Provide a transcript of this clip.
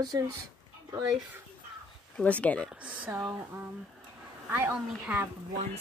Cousin's life. Let's get it. So, I only have one.